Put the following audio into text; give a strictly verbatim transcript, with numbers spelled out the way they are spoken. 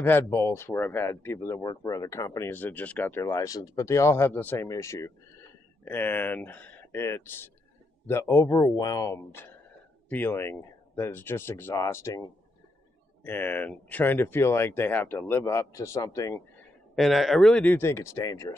Had both where I've had people that work for other companies that just got their license, but they all have the same issue. And it's the overwhelmed feeling that is just exhausting and trying to feel like they have to live up to something. And I, I really do think it's dangerous.